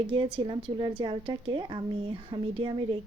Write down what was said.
গিয়েছিলাম। চুলার জালটাকে আমি মিডিয়ামে রেখে।